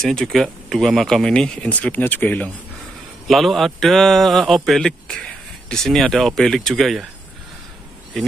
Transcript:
Sini juga dua makam ini inskripnya juga hilang. Lalu ada obelik. Di sini ada obelik juga ya. Ini.